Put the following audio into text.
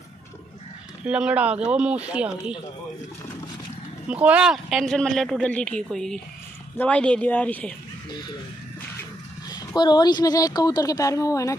लंगड़ा आ गया वो, मौसी आ गई। मकोड़ा टेंशन मत ले, तू जल्दी ठीक होएगी। दवाई दे दियो यार इसे। और इसमें से एक कबूतर के पैर में वो है ना।